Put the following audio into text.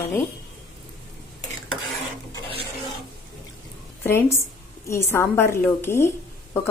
friends, ఈ సాంబార్లోకి ఒక